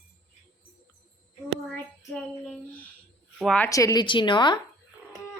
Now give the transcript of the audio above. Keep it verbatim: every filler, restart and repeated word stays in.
ವಾಚಲ್ಲಿ. Watch ಎಲ್ಲಿ ಚಿನ್ನು?